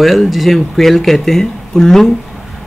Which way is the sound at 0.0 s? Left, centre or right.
Centre.